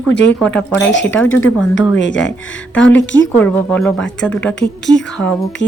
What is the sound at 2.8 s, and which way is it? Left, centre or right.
Speech, centre.